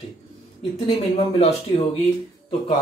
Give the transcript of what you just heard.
इतनी minimum velocity होगी तो।